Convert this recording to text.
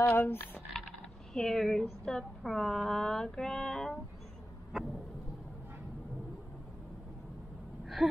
Here's the progress.